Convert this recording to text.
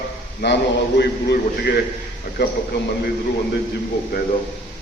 ನಾನು ಅವರು ಇಬ್ರು ಒಟ್ಟಿಗೆ ಅಕ್ಕಪಕ್ಕ ಮನೇಲಿದ್ರು, ಒಂದೇ ಜಿಮ್ಗೆ ಹೋಗ್ತಾ ಇದ್ದೋ.